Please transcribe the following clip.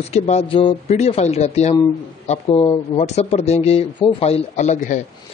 उसके बाद जो PDF file रहती है हम आपको व्हाट्सएप पर देंगे, वो फाइल अलग है।